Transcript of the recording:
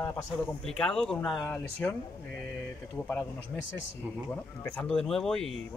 Pasado complicado con una lesión, te tuvo parado unos meses y bueno, empezando de nuevo y bueno,